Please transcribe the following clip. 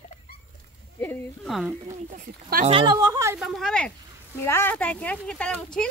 No, no, Pasalo vos hoy, vamos a ver. Mira, hasta que tienes que quitar la mochila.